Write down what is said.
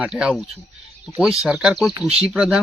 માટે આવું છું. કોઈ સરકાર કોઈ કૃષિ પ્રધાન.